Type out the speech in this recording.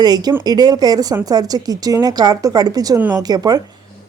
അപ്പോഴേക്കും ഇടയിൽ കയറി സംസാരിച്ച കിച്ചുവിനെ കാർത്തു കടുപ്പിച്ചൊന്ന് നോക്കിയപ്പോൾ.